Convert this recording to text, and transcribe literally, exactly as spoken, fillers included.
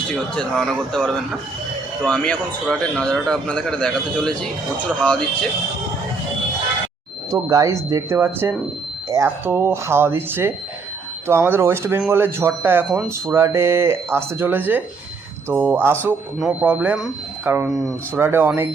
বৃষ্টি হচ্ছে, ধারণা করতে পারবেন না। তো আমি এখন সুরাটের নাজারাটা আপনাদের এখানে দেখাতে চলেছি। প্রচুর হাওয়া দিচ্ছে। তো গাইস, দেখতে পাচ্ছেন এত হাওয়া দিচ্ছে। তো আমাদের ওয়েস্ট বেঙ্গলের ঝড়টা এখন সুরাটে আসতে চলেছে। তো আসুক, নো প্রবলেম, কারণ সুরাটে অনেক।